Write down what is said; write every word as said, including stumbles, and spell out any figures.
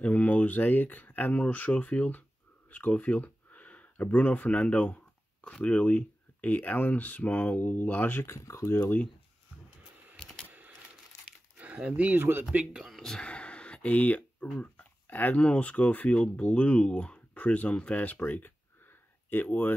A Mosaic Admiral Schofield, Schofield, a Bruno Fernando clearly, a Alan Smailagic clearly, and these were the big guns. A Admiral Schofield blue Prism Fast Break. It was.